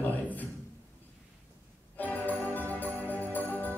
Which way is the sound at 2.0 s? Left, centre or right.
Left.